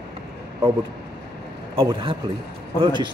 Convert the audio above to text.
I would happily purchase.